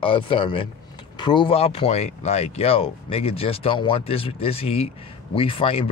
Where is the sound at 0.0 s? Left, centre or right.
Centre.